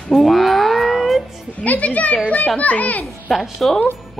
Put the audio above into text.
What? You deserve something special?